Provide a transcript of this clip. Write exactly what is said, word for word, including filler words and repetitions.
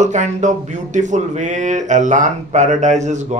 Kind of beautiful way uh, land paradise is gone.